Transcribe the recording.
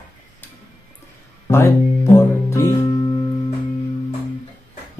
5, 4, 3.